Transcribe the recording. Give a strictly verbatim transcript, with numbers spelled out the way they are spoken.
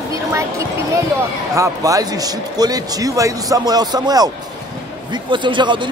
Vira uma equipe melhor. Rapaz, instinto coletivo aí do Samuel. Samuel, vi que você é um jogador de